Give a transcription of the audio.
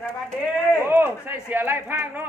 สวัสดี โอ้ ใส่เสื้อลายพรางเนาะ